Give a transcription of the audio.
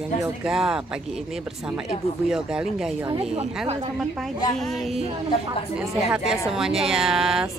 Yoga pagi ini bersama Ibu Bu Yoga Linggayoni. Halo, selamat pagi. Sehat ya semuanya ya.